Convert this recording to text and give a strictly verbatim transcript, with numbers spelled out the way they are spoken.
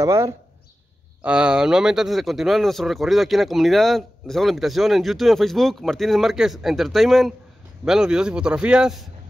Grabar. Uh, nuevamente, antes de continuar nuestro recorrido aquí en la comunidad, les hago la invitación en YouTube, en Facebook, Martínez Márquez Entertainment. Vean los videos y fotografías.